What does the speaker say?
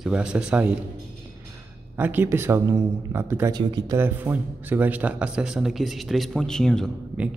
Você vai acessar ele. Aqui, pessoal, no aplicativo aqui telefone, você vai estar acessando aqui esses três pontinhos, ó. Bem aqui.